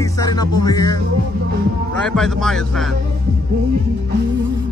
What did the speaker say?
Setting up over here, right by the Maya's van.